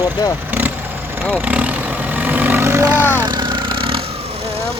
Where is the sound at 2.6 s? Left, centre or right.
Right.